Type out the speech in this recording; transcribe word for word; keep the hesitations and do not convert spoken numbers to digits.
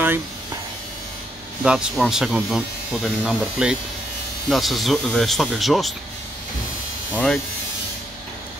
That's one second, don't put any number plate. That's the stock exhaust. All right.